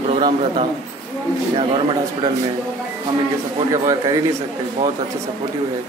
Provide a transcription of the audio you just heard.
Programme रहता यहाँ government hospital में, हम इनके सपोर्ट के बगैर कर ही नहीं सकते। बहुत अच्छे सपोर्टिव है।